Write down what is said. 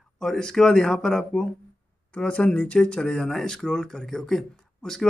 और इसके बाद यहाँ पर आपको थोड़ा सा नीचे चले जाना है स्क्रॉल करके। ओके, उसके बाद।